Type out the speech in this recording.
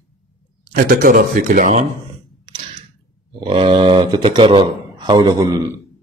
يتكرر في كل عام وتتكرر حوله.